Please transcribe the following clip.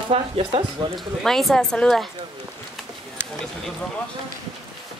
¿Ya estás? Maísa, saluda.